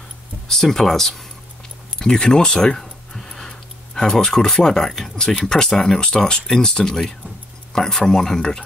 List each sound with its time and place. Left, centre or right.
0.5 s speech: centre
2.0 s tick-tock: centre
4.4 s speech: centre